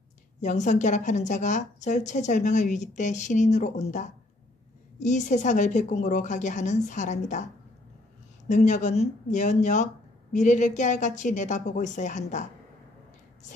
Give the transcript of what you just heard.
영성결합하는 자가 절체절명의 위기 때 신인으로 온다. 이 세상을 백궁으로 가게 하는 사람이다. 능력은 예언력, 미래를 깨알같이 내다보고 있어야 한다.